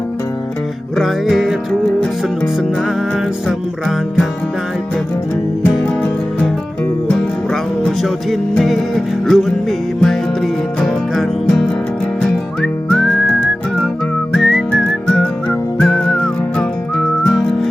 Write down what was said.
ไรทุกข์สนุกสนานสำราญกันได้เต็มที่ พวกเราชาวที่นี้ล้วนมีไมตรีต่อกัน